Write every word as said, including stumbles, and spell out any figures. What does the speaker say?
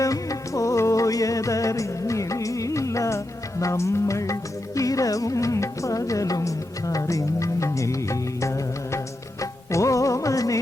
പോയതറിഞ്ഞില്ല, നമ്മൾ ഇരവും പകലും അറിഞ്ഞില്ല. ഓമനെ.